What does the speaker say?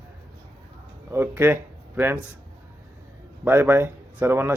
Okay friends, bye bye सर्वांना.